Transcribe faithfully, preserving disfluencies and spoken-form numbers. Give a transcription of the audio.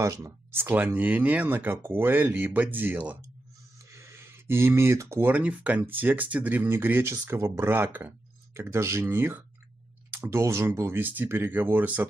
Важно. Склонение на какое-либо дело. И имеет корни в контексте древнегреческого брака, когда жених должен был вести переговоры с